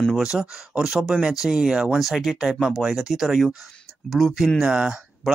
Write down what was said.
भन्नुपर्छ। अरू सबै म्याच चाहिँ वान साइडेड टाइपमा भएका थिए, तर यो ब्लुफिन।